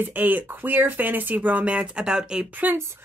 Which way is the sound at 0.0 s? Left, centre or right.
Right.